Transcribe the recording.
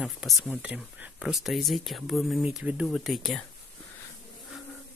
Посмотрим. Просто из этих будем иметь в виду вот эти.